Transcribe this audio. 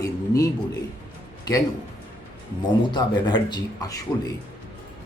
পারেননি বলে কেন মমতা ব্যানার্জি আসলে।